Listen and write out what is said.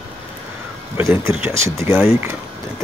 بعدين ترجع 6 دقايق. بعدين.